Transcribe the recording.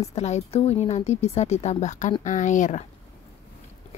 Setelah itu ini nanti bisa ditambahkan air.